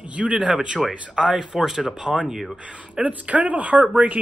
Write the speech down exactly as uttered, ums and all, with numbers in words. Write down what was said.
You didn't have a choice. I forced it upon you. And it's kind of a heartbreaking